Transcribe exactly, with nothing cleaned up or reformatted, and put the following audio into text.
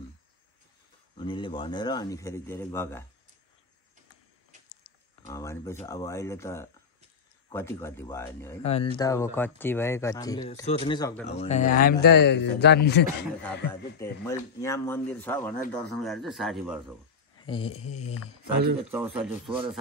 उनीहरूले भनेर अनि फेरि के अरे गएका। भनेपछि अब अहिले त कति कति भयो नि है। अहिले त अब कति भयो कति। हामीले सोच्नै सक्दैनौँ। हामी त झन् हामीले थाहा पाएको त्यही मैले यहाँ मन्दिर छ भनेर दर्शन गरेर चाहिँ साठी वर्ष हो। ए। साठी चौसठी सोह्र।